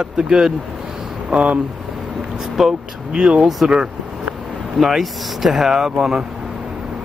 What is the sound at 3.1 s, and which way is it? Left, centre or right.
Speech, right.